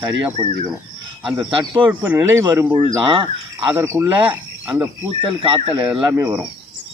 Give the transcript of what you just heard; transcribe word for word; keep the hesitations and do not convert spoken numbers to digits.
சரியாக புரிஞ்சுக்கணும். அந்த தட்பவெட்ப நிலை வரும்பொழுது தான் அதற்குள்ள அந்த பூத்தல் காத்தல் எல்லாமே வரும்.